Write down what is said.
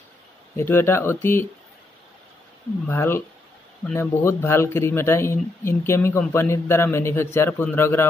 এইটো এটা অতি ভাল, মানে বহুত ভাল ক্ৰীম এটা, ইনকেমি কোম্পানীৰ দ্বাৰা মেনুফেকচাৰ, 15 গ্ৰাম।